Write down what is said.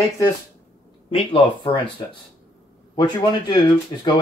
Take this meatloaf, for instance. What you want to do is go